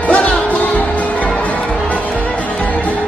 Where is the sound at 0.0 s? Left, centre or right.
Left.